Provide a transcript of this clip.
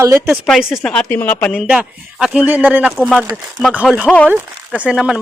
Latest prices ng ating mga paninda. At hindi na rin ako mag-haul-haul kasi naman.